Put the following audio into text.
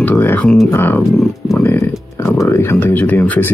তো এখন মানে আবার এখান থেকে যদি এমফেসিস।